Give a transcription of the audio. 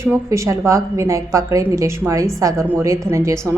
Deshmukh, Vishal Wagh, Vinayak Pakale, Nilesh Mali, Sagar More, Dhananjay Sonawane.